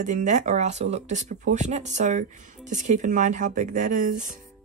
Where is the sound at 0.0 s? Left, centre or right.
Right.